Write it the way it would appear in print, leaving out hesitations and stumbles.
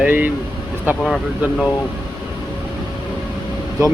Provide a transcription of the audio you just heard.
এই স্থাপনাটির জন্য।